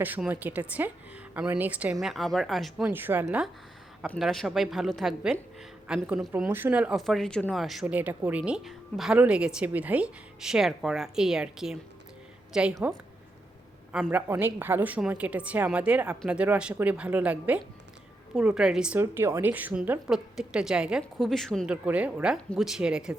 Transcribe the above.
সময় কেটেছে। আমরা নেক্সট টাইমে আবার আসবো ইনশাআল্লাহ। আপনারা সবাই ভালো থাকবেন। আমি কোনো প্রমোশনাল অফারের জন্য আসলে এটা করিনি, ভালো লেগেছে বিধায় শেয়ার করা, এই আর কি। যাই হোক, আমরা অনেক ভালো সময় কেটেছে আমাদের, আপনাদেরও আশা করি ভালো লাগবে। পুরোটা রিসোর্টটি অনেক সুন্দর, প্রত্যেকটা জায়গা খুবই সুন্দর করে ওরা গুছিয়ে রেখেছে।